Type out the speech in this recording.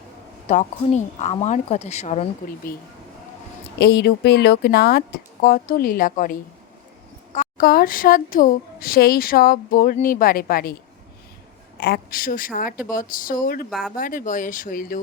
তখনই আমার কথা স্মরণ করিবে। এই রূপে লোকনাথ কত লীলা করে, কার সাধ্য সেই সব বর্ণিবারে পারে। 160 বৎসর বাবার বয়স হইল।